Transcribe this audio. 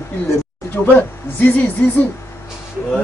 Il les tu vois, zizi, zizi.